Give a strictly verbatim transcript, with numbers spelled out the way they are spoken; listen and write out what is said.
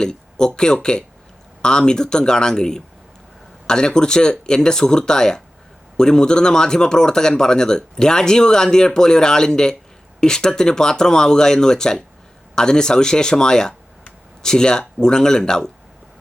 ഒക്കെ ഒക്കെ ആ മിതത്വം കാണാൻ കഴിയും. അതിനെക്കുറിച്ച് എന്റെ സുഹൃത്തായ ഒരു മുതിർന്ന മാധ്യമപ്രവർത്തകൻ പറഞ്ഞത്, രാജീവ് ഗാന്ധിയെ പോലെ ഒരാളിന്റെ ഇഷ്ടത്തിന് പാത്രമാവുക എന്ന് വെച്ചാൽ അതിന് സവിശേഷമായ ചില ഗുണങ്ങളുണ്ടാവും.